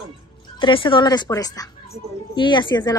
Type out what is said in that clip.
13 dólares por esta. Y así es de la